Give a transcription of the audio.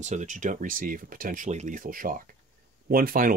So that you don't receive a potentially lethal shock. One final